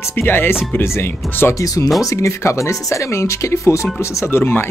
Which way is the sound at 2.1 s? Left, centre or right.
Left.